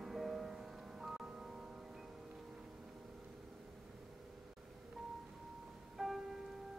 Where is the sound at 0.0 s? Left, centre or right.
Centre.